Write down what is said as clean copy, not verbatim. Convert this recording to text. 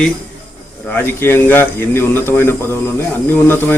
రాజకీయంగా ఎన్ని ఉన్నతమైన పదవులు ఉన్నాయో అన్ని ఉన్నతమైన.